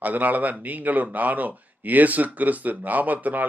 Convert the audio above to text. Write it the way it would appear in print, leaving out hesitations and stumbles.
அதனாலதான் நீங்களும் நானும் இயேசு கிறிஸ்து நாமத்தினால்.